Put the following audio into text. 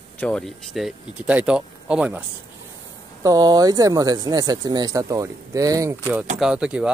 調理していきたいと思います。以前もですね、説明した通り、電気を使うときは